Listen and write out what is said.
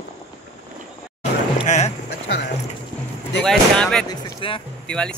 है अच्छा है। तो गाइस यहाँ पे देख सकते हैं दिवाली।